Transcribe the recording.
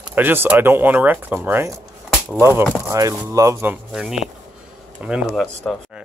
I don't want to wreck them, right? I love them. I love them. They're neat. I'm into that stuff. All right.